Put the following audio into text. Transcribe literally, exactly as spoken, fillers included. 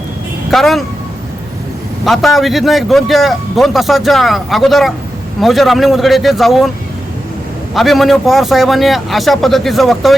कारण आता विधित एक दोन ते दोन तासाच्या अगोदर मौजे रामलिंग उदगड येथे जाऊन अभिमन्यू पवार साहेबांनी अशा पद्धतीचं वक्तव्य.